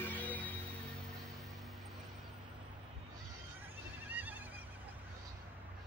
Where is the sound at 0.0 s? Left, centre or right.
Centre.